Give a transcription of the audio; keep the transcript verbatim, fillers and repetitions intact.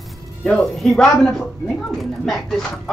Yo, he robbing the... Nigga, I'm getting the Mac this time.